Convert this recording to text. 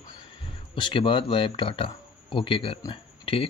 उसके बाद wipe data okay करना है, ठीक।